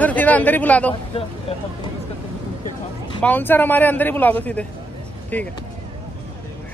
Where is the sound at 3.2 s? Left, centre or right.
Centre.